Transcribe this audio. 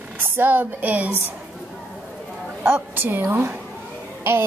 Sub is up to,